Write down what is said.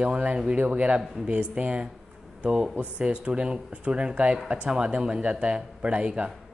Online video वगैरह भेजते हैं तो उससे स्टूडेंट का एक अच्छा माध्यम बन जाता है पढ़ाई का।